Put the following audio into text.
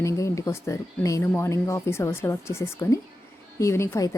ఇంటికి వస్తారు. నేను మార్నింగ్ ఆఫీస్ అవర్స్లో వర్క్ చేసేసుకొని ఈవినింగ్ 5.